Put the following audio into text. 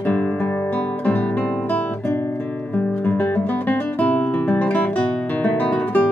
(no speech)